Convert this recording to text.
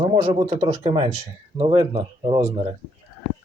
Ну, може бути трошки менший, але видно розміри.